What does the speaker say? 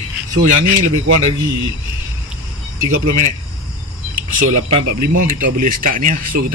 So yang ni lebih kurang lagi 30 minit. So 8.45 kita boleh start ni lah. So kita